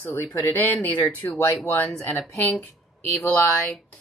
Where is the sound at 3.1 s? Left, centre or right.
Centre.